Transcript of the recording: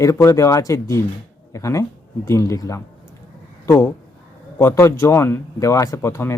এরপরে দেওয়া আছে দিন, এখানে দিন লিখলাম। তো কতজন দেওয়া আছে প্রথমে।